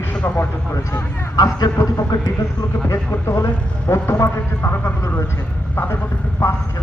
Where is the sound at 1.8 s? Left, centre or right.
Left.